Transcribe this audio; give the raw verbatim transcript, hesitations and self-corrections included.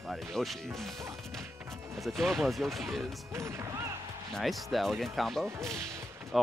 By the Yoshi. As adorable as Yoshi is. Nice, the elegant combo.